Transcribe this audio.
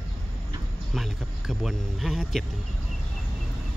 มาแล้วครับขบวน 557นะ